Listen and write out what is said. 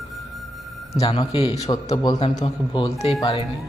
জানো কি, সত্য বলতে আমি তোমাকে বলতেই পারিনি।